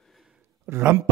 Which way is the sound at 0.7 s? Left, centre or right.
Right.